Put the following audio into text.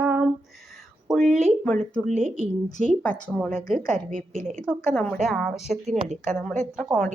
ഉള്ളി, വെളുത്തുള്ളി, ഇഞ്ചി, പച്ചമുളക്, കറിവേപ്പില ഇതൊക്കെ നമ്മുടെ ആവശ്യത്തിന് എടുക്കുക. നമ്മൾ എത്ര ക്വാണ്ടിറ്റി.